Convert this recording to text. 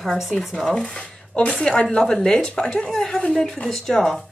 Paracetamol. Obviously, I'd love a lid, but I don't think I have a lid for this jar.